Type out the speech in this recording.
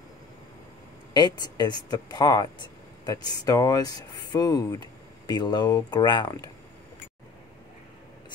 It is the part that stores food below ground.